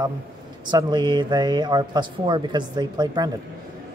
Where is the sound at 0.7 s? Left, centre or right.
Centre.